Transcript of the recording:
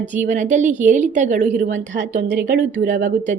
ಜೀವನದಲ್ಲಿ ಏರಿಳಿತಗಳು ಇರುವಂತಹ ತೊಂದರೆಗಳು ದೂರವಾಗುತ್ತದೆ.